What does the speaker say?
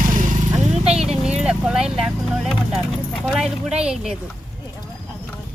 అంతా ఈడ నీళ్ళ కుళాయిలు లేకుండా ఉండారు. కుళాయిలు కూడా వేయలేదు.